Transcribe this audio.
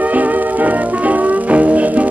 (no speech)